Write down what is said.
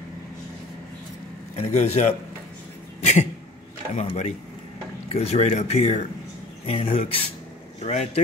And it goes up. Come on, buddy. Goes right up here and hooks right there.